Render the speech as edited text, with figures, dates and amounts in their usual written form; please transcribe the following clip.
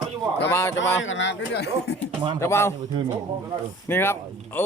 เจ้าบ่าวเจ้าบ่าว เจ้าบ่าว นี่ครับโอ